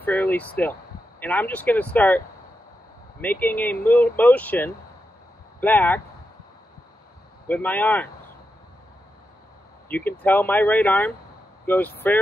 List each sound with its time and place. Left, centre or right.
0.0 s speech: centre
7.4 s speech: centre
9.8 s speech: centre